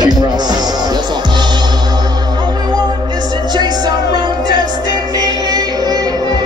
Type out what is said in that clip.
King Ross. Yes, sir. All we want is to chase our own destiny.